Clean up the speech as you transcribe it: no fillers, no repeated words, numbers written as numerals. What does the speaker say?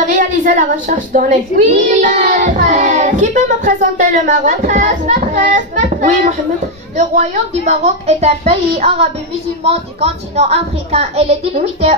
Réaliser la recherche donnée. Oui, maîtresse. Qui peut me présenter le Maroc? Maîtresse, maîtresse, maîtresse. Oui, Mohamed. Le royaume du Maroc est un pays arabe et musulman du continent africain. Il est délimité.